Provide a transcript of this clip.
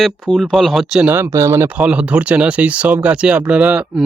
ফুল ফল হচ্ছে না, মানে ফল ধরছে না, সেই সব গাছে আপনারা।